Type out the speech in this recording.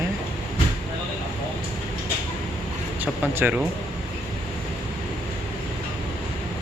첫 번째로.